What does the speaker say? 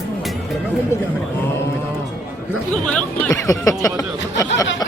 그러면 혼복이 아메리카노 나옵니다. 이거 뭐예요? 맞아요.